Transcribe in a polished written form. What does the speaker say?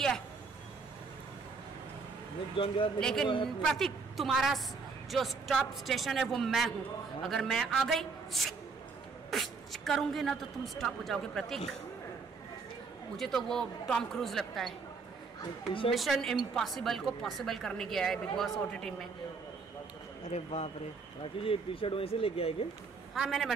है। निक जॉन के साथ। लेकिन प्रतीक, तुम्हारा जो स्टॉप स्टेशन है वो मैं हूँ। अगर मैं आ गई करूंगी ना तो तुम स्टॉप हो जाओगे प्रतीक। मुझे तो वो टॉम क्रूज लगता है, मिशन इम्पॉसिबल को पॉसिबल करने गया है big boss OTT में। अरे बाप रे। राखी जी, टी शर्ट वहीं से लेके आए क्या? हाँ, मैंने।